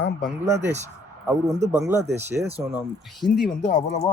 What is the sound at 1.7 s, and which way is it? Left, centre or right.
Speech, centre.